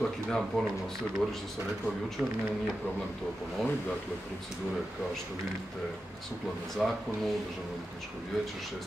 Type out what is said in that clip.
Svaki dan ponovno sve govorim što sam rekao jučer, meni nije problem to ponoviti. Dakle, procedure, kao što vidite, sukladno zakonu, Državno odvjetničko vijeće 6.